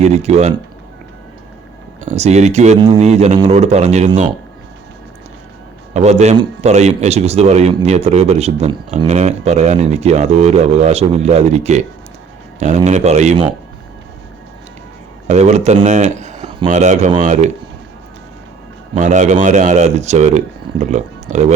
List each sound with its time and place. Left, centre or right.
0.0 s a man's voice: right
2.0 s a man's voice: right
5.9 s a man's voice: right
15.3 s a man's voice: right
18.9 s a man's voice: right